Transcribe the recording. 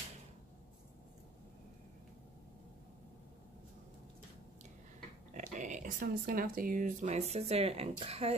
Alright, so I'm just gonna have to use my scissor and cut.